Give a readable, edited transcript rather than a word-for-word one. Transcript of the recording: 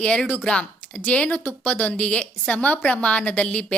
2 gram ಜೇನುತುಪ್ಪದೊಂದಿಗೆ ಸಮ ಪ್ರಮಾಣದಲ್ಲಿ.